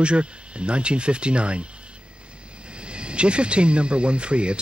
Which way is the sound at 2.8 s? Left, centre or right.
Right.